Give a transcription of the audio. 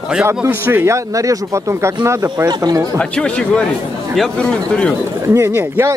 От души. Я нарежу потом как надо, поэтому... А что вообще говорить? Я беру интервью. Не, я.